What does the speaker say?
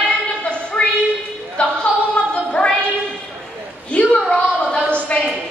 Land of the free, the home of the brave. You are all of those things.